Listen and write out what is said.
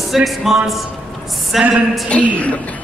6 months, 17.